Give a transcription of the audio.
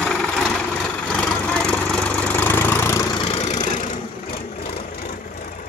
(no speech)